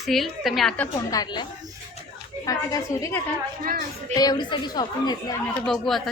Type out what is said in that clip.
तर मी आता फोन काढलाय. बाकी काय सुरी का? तर एवढी सगळी शॉपिंग घेतली आणि आता बघू आता.